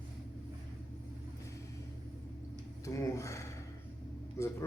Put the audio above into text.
Тому запрошую.